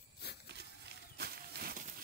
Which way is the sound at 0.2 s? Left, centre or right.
Left.